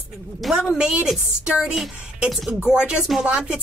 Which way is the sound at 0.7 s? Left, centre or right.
Right.